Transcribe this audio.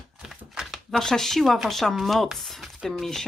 Wasza siła, wasza moc w tym miesiącu.